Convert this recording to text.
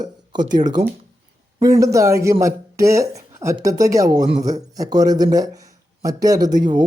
കൊത്തിയെടുക്കും. വീണ്ടും താഴേക്ക് മറ്റേ അറ്റത്തേക്കാണ് പോകുന്നത്, അക്വേറിയത്തിന്റെ മറ്റേ അറ്റത്തേക്ക് പോകും.